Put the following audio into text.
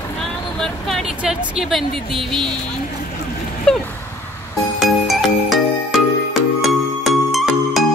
ನಾವು ವರ್ಕಾಡಿ ಚರ್ಚ್ಗೆ ಬಂದಿದ್ದೀವಿ.